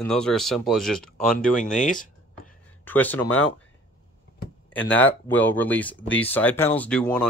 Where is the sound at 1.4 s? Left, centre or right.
Centre.